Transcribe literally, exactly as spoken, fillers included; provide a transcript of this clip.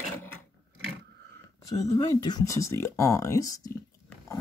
So the main difference is the eyes. The